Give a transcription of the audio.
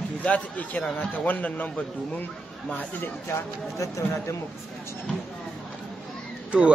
To za ta iya kira na ta wannan lambar domin mu haɗu da ita da tattauna don mu fuskanci juna. To.